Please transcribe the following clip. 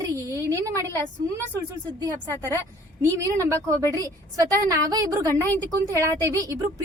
ಏನೇನು ಮಾಡಿಲ್ಲ, ಸುಮ್ಮನೆ ಸುಳ್ ಸುಳ್ ಸುದ್ದಿ ಹಬ್ಸಾತಾರ. ನೀವೇನು ನಂಬಕ್ ಹೋಗ್ಬೇಡ್ರಿ. ಸ್ವತಃ ನಾವೇ ಇಬ್ರು ಗಂಡ ಹೆಂಡತಿ ಕುಂತ ಹೇಳಾತೇವಿ ಇಬ್ರು.